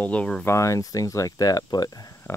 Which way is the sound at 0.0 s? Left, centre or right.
Centre.